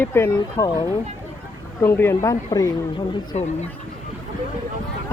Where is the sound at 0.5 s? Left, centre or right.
Left.